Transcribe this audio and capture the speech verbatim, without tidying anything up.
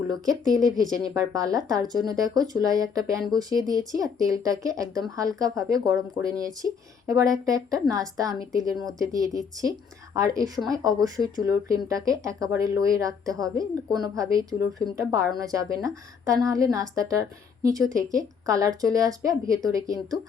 গুলোকে তেলে ভেজে নেবার পালা। তার জন্য দেখো চুলায় একটা প্যান বসিয়ে দিয়েছি আর তেলটাকে একদম হালকাভাবে গরম করে নিয়েছি। এবার একটা একটা নাস্তা আমি তেলের মধ্যে দিয়ে দিচ্ছি। আর এ সময় অবশ্যই চুলোর ফ্লেমটাকে একেবারে লোয়ে রাখতে হবে, কোনোভাবেই চুলোর ফ্লেমটা বাড়ানো যাবে না, তা নাহলে নাস্তাটার নিচু থেকে কালার চলে আসবে আর ভেতরে কিন্তু।